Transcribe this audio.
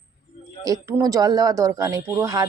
একটুনো জল দেওয়ার দরকার নেই, পুরো হাত।